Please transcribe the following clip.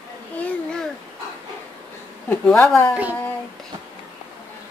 Bye-bye.